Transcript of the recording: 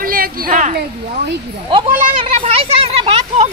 ले गया, वही गिरा। वो बोला हमरा भाई से हमरा बात हो।